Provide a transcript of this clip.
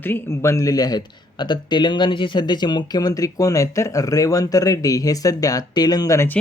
बनलेले आहेत. आता तेलंगणाचे सध्याचे मुख्यमंत्री कोण आहेत? तर रेवंत रेड्डी हे सध्या तेलंगणाचे.